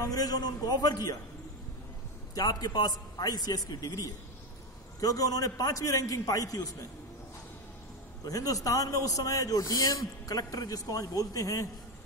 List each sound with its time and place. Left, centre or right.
0.0 s a man's voice: left
2.3 s a man's voice: left
8.3 s a man's voice: left